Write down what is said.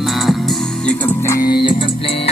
You can play, you can play.